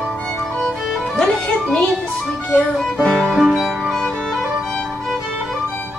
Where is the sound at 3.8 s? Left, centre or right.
Centre.